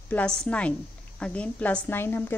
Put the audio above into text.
+9। Again +9 हम